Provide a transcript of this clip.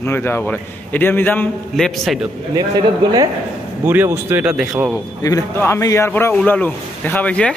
আপোনালোকে যাব পাৰে। এতিয়া আমি যাম লেফ্ট ছাইডত। লেফ্ট ছাইডত গ'লে বঢ়িয়া বস্তু এটা দেখা পাব এইবিলাক। তো আমি ইয়াৰ পৰা ওলালোঁ, দেখা পাইছে।